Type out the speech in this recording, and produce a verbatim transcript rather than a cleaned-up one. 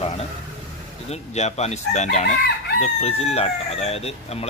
ആണ്. ഇതും ജാപ്പാനീസ് ബാൻഡാണ്. ഇത് ഫ്രിസില്ലാട്ട, അതായത് നമ്മളെ.